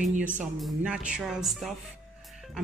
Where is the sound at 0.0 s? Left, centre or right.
Right.